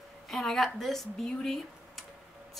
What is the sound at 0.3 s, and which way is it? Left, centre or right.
A woman's voice, centre.